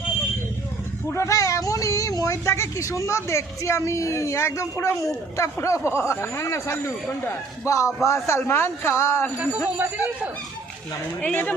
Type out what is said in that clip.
ফুটোটা এমনই, মহিদাকে কি সুন্দর দেখছি আমি, একদম পুরো মুখটা পুরো বাবা সালমান খান। এই।